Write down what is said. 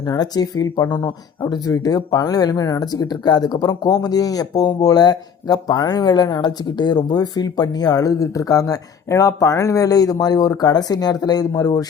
நினச்சி ஃபீல் பண்ணணும் அப்படின்னு சொல்லிட்டு பழனிவேலுமே நினச்சிக்கிட்டு இருக்கா. அதுக்கப்புறம் கோமதியும் எப்பவும் போல் இங்கே பழனிவேலை நினச்சிக்கிட்டு ரொம்பவே ஃபீல் பண்ணி அழுதுகிட்டு இருக்காங்க. ஏன்னா பழனிவேலு இது மாதிரி ஒரு கடைசி நேரத்தில் இது மாதிரி ஒரு